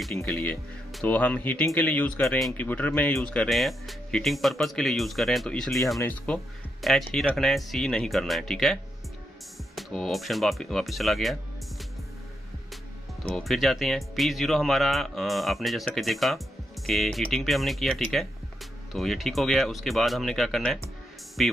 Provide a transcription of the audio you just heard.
Heating के लिए। तो हम हीटिंग के लिए यूज़ कर रहे हैं, इंक्यूबेटर में यूज़ कर रहे हैं, हीटिंग पर्पज़ के लिए यूज़ कर रहे हैं, तो इसलिए हमने इसको H ही रखना है, C नहीं करना है, ठीक है। तो ऑप्शन वापस चला गया। तो फिर जाते हैं P0 हमारा, आपने जैसा कि देखा कि हीटिंग पे हमने किया, ठीक है, तो ये ठीक हो गया। उसके बाद हमने क्या करना है, P।